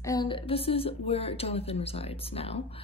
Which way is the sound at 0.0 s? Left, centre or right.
Centre.